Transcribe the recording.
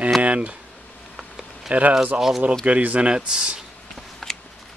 And it has all the little goodies in it.